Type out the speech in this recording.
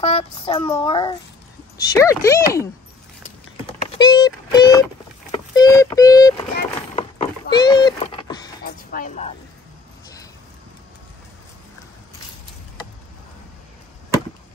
Up some more? Sure thing. Beep, beep, beep, beep, That's fine. Beep. That's fine, Mom.